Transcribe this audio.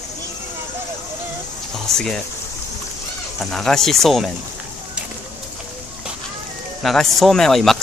あ、すげえ。あ、流しそうめん。流しそうめんは今。